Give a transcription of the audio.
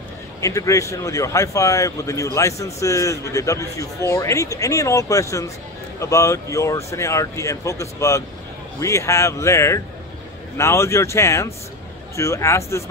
Integration with your Hi5, with the new licenses, with your WQ4, any and all questions about your CineRT and FocusBug, we have Laird. Now is your chance to ask this.